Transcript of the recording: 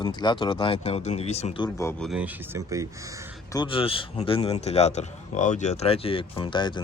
Вентилятора навіть не 1.8 турбо або 1.6 MPI. Тут же ж один вентилятор. В Audi A3, як пам'ятаєте,